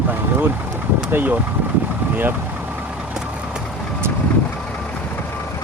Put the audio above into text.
ไปรุ่นมิสเตอร์หยด นี่ครับ